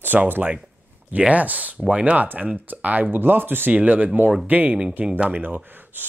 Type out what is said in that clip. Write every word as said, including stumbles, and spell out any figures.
So I was like, yes, why not? And I would love to see a little bit more game in Kingdomino.